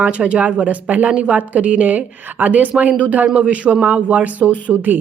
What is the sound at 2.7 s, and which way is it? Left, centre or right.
A woman's voice, right.